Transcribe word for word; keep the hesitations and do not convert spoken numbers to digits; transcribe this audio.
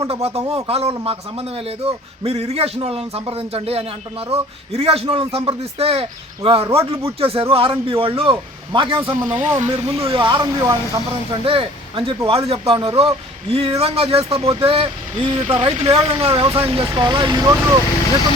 పోతాము, కాలువలు మాకు సంబంధమే లేదు, మీరు ఇరిగేషన్ వాళ్ళని సంప్రదించండి అని అంటున్నారు. ఇరిగేషన్ వాళ్ళని సంప్రదిస్తే ఆ, రోడ్లు బూట్ చేశారు ఆర్అండ్బి వాళ్ళు, మాకేం సంబంధము, మీరు ముందు ఆర్అండ్బి వాళ్ళని సంప్రదించండి అని చెప్పి వాళ్ళు చెప్తా ఉన్నారు. ఈ విధంగా చేస్తా పోతే ఈ రైతులు ఏ విధంగా వ్యవసాయం చేసుకోవాలా? ఈ రోజు.